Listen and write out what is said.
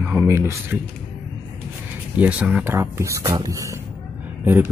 Home Industry. Dia sangat rapi sekali. Dari